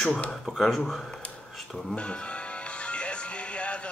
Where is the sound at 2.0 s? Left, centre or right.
Left.